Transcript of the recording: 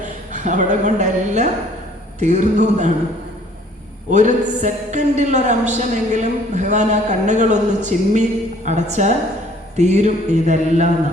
അവിടെ കൊണ്ടെല്ലാം തീർന്നു എന്നാണ്. ഒരു സെക്കൻഡിൽ ഒരംശമെങ്കിലും ഭഗവാൻ ആ കണ്ണുകളൊന്ന് ചിമ്മി അടച്ചാൽ തീരും ഇതെല്ലാം.